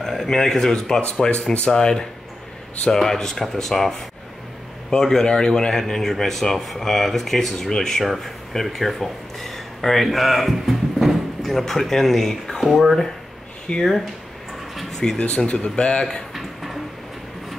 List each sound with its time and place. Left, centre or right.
0.0 s speech: centre
1.0 s speech: left
8.0 s speech: centre
13.7 s speech: left
14.9 s a sound: centre
15.1 s speech: left